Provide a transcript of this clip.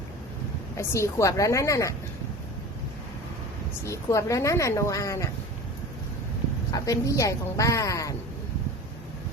4 ขวบแล้วนั่นน่ะ4 ขวบแล้วนั่นน่ะโนอาน่ะ เขาเป็นพี่ใหญ่ของบ้าน